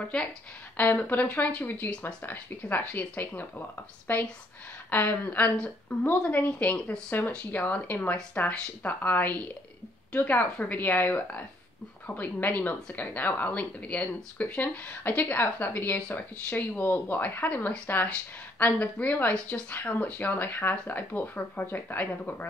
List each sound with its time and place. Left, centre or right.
0.1 s speech: centre
0.7 s speech: left